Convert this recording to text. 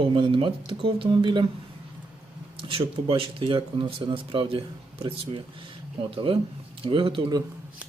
У мене немає такого автомобіля, щоб побачити, як воно все насправді працює. От, але виготовлю.